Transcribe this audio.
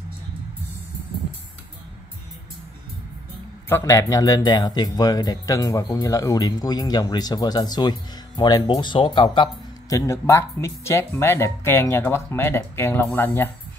Rất đẹp nha, lên đèn là tuyệt vời, đẹp trưng và cũng như là ưu điểm của những dòng receiver Sansui. Model 4 số cao cấp, chỉnh được bass, mic chép, mé đẹp keng nha các bác, mé đẹp keng long lanh nha.